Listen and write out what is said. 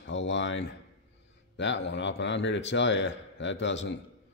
I'll line that one up, and I'm here to tell you that doesn't